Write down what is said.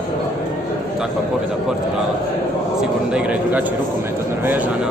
Takva pobjeda Portugala, sigurno da igraju drugačiji rukomet od Norvežana.